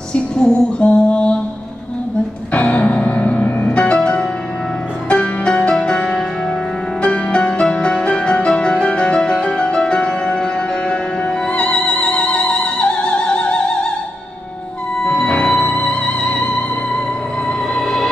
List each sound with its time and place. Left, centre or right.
0.1 s music: left
2.5 s music: left
15.0 s music: left
17.5 s music: centre